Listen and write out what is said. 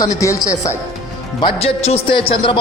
అని తేల్చేశాయి. బడ్జెట్ చూస్తే చంద్రబాబు.